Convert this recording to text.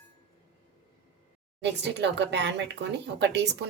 Next ఇట్లా ఒక pan పెట్టుకొని ఒక టీ స్పూన్.